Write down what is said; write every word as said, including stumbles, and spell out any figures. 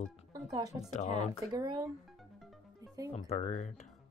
Oh gosh, what's the cat? Dog. Figaro, I think. A bird.